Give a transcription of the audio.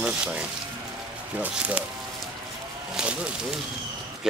This thing. Get them stuck. Oh, look, dude.